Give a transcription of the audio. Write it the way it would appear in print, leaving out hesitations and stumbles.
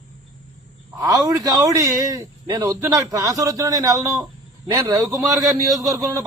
ఆవిడికి ఆవిడి నేను వద్దు, నాకు ట్రాన్స్ఫర్ వచ్చినా నేను వెళ్ళను, నేను రవికుమార్ గారి నియోజకవర్గంలో.